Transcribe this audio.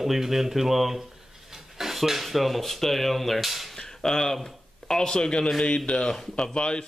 Leave it in too long, soapstone will stay on there. Also going to need a vise.